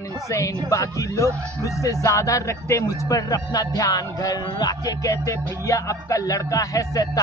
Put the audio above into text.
Insane. बाकी लोग मुझसे ज्यादा रखते मुझ पर अपना ध्यान। घर आके कहते भैया आपका लड़का है शैतान।